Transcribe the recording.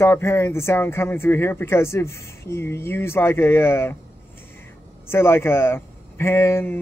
Stop hearing the sound coming through here, because if you use like a say like a pen.